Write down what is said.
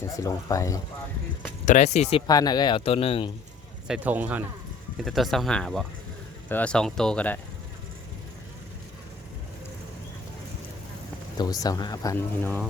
จั่งสิลงไป ตัวใด 40 พันนะเอ้ย เอาตัวหนึ่ง ใส่ถุงเฮานะ มีแต่ตัว 25 บ่ เออ เอาสองตัวก็ได้ ตัว 25 พันพี่น้อ